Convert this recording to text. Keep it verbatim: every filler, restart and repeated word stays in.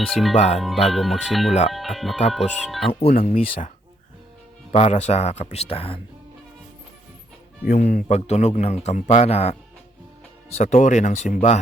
Simbahan bago magsimula at matapos ang unang misa para sa kapistahan. Yung pagtunog ng kampana sa tore ng simbahan.